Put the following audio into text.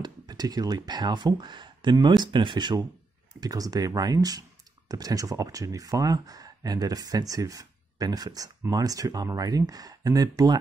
Particularly powerful. They're most beneficial because of their range, the potential for opportunity fire, and their defensive benefits. -2 armor rating, and they're black.